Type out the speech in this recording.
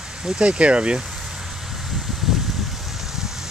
We take care of you.